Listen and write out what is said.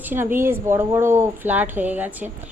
না, বেশ বড় বড় ফ্ল্যাট হয়ে গেছে।